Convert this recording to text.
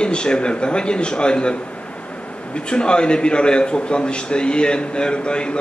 Geniş evler, daha geniş aileler. Bütün aile bir araya toplandı işte yeğenler, dayılar.